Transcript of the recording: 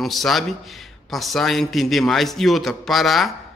Não sabe, passar a entender mais. E outra, parar.